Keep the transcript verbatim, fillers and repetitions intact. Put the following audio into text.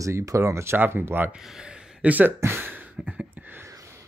That you put on the chopping block. Except...